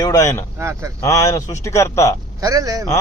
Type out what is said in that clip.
దేవుడు ఆయన. సరే. ఆయన సృష్టికర్త. సరేలే.